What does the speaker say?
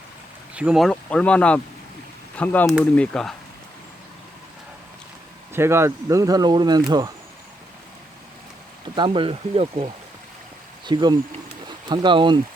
지금 얼마나 반가운 물입니까? 제가 능선을 오르면서 땀을 흘렸고 지금 반가운.